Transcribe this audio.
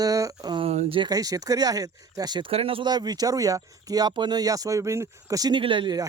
जे काही शेतकरी आहेत त्या शेतकऱ्यांना सुद्धा विचारूया की आपण या सोयाबीन कशी निघालेली आहे.